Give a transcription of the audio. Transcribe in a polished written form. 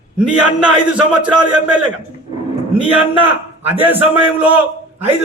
నీ అన్న 5 సంవత్సరాలు ఎమ్మెల్యేగా, నీ అన్న అదే సమయంలో 5